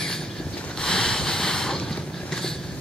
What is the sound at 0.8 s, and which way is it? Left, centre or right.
Boat, centre.